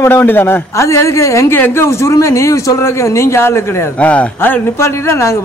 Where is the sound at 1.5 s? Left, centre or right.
Left.